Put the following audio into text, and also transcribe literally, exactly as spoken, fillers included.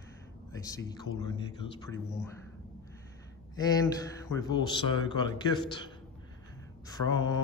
A C cooler in here because it's pretty warm. And we've also got a gift from